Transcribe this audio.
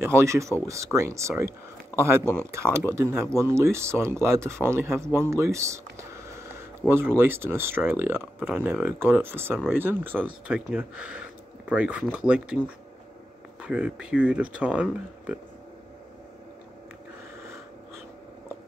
Holyshift foil with screen, sorry. I had one on card, but I didn't have one loose, so I'm glad to finally have one loose. It was released in Australia, but I never got it for some reason, because I was taking a break from collecting for a period of time, but